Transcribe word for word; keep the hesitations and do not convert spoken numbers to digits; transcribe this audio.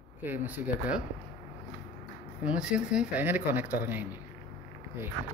Oke, masih gagal. Mungkin sih kayaknya di konektornya ini. Oke.